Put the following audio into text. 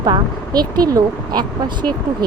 বা একটি লোক একপাশে একটু।